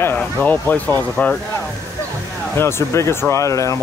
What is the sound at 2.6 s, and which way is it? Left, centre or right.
Speech, left.